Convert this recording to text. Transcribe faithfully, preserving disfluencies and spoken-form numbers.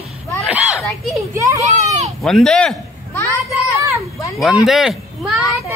Vande Mataram. Vande. Mataram.